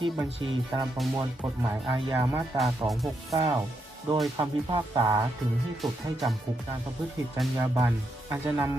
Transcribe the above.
ที่บัญชีตามประมวลกฎหมายอาญามาตรา 269 โดยคำพิพากษาถึงที่สุดให้จำคุกการประพฤติผิดจรรยาบรรณอันจะนำ